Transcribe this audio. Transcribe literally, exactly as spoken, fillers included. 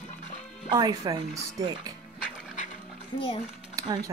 iPhone stick. Yeah. I'm sorry.